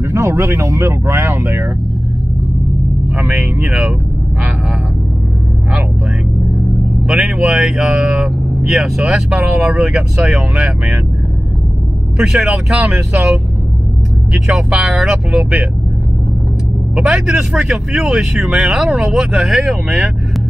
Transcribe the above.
There's really no middle ground there. I mean, you know, I don't think. But anyway, yeah, so that's about all I really got to say on that, man. Appreciate all the comments, though. Get y'all fired up a little bit. But back to this freaking fuel issue, man. I don't know what the hell, man.